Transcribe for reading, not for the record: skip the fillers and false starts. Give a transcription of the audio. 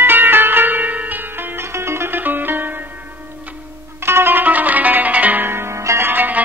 (no speech)